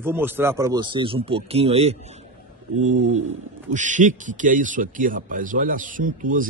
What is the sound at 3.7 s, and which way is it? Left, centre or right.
Speech, right.